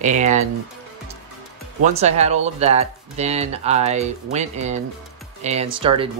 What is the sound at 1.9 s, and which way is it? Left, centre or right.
Speech, centre.